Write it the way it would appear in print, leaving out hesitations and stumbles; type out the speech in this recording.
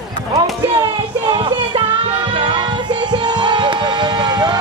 好，谢谢县长，谢谢。